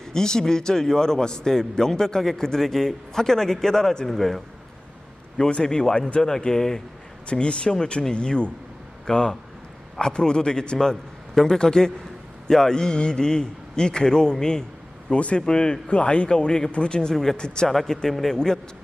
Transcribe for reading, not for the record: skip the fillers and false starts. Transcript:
21절 이하로 봤을 때 명백하게 그들에게 확연하게 깨달아지는 거예요. 요셉이 완전하게 지금 이 시험을 주는 이유가 앞으로 의도되겠지만 명백하게 야, 이 일이, 이 괴로움이 요셉을, 그 아이가 우리에게 부르짖는 소리 우리가 듣지 않았기 때문에 우리가